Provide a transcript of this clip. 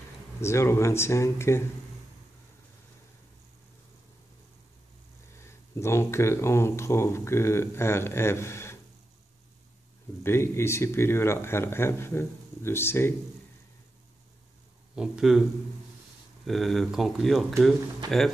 0,25. Donc on trouve que RF B est supérieur à RF de C. On peut conclure que F.